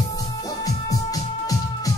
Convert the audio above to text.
(no speech)